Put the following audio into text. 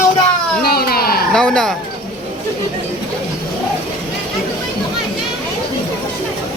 Now na. Now na.